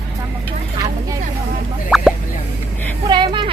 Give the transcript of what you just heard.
ตำบักหุ่งถาดบักใหญ่พี่น้องเห็นบ่ ผู้ใดมา